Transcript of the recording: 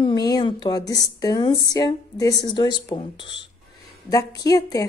A distância desses dois pontos. Daqui até